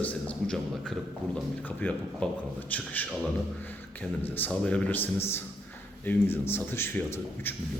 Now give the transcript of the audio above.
İsterseniz bu camı da kırıp buradan bir kapı yapıp balkona da çıkış alanı kendinize sağlayabilirsiniz. Evimizin satış fiyatı 3 milyon.